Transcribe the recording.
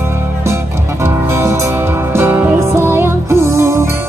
Hei sayangku.